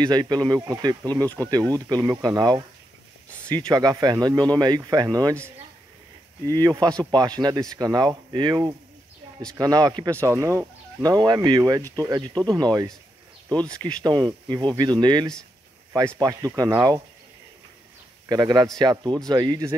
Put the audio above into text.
Aí pelos meus conteúdos, pelo meu canal Sítio H Fernandes. Meu nome é Igor Fernandes e eu faço parte, né, desse canal. Esse canal aqui, pessoal, não é meu, é de todos nós. Todos que estão envolvidos neles faz parte do canal. Quero agradecer a todos aí e dizer